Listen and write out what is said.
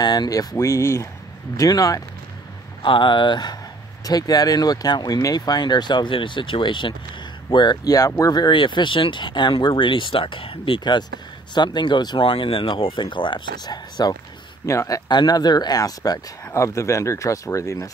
And if we do not take that into account, we may find ourselves in a situation where, yeah, we're very efficient and we're really stuck because something goes wrong and then the whole thing collapses. So, another aspect of the vendor trustworthiness.